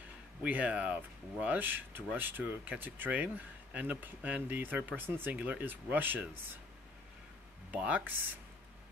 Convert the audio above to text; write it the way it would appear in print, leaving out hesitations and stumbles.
We have rush, to rush to catch a train, and the third person singular is rushes. Box.